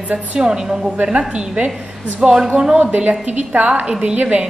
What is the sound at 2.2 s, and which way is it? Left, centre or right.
Speech, right.